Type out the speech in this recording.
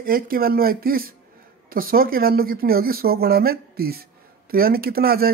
एक की वैल्यू आई 30, तो 100 की वैल्यू कितनी होगी, 100 गुणा में 30, तो यानी कितना आ जाएगा।